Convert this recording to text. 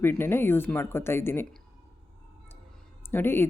ಬೀಡನ್ನೇ use ಮಾಡ್ಕೋತಾ ಇದ್ದೀನಿ ನೋಡಿ.